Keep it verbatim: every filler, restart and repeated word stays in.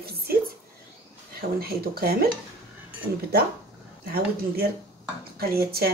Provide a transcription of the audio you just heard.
في الزيت، نحاول نحيدو كامل ونبدا نعاود ندير القليه الثانية.